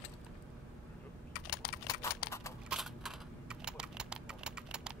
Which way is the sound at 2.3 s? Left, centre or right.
Centre.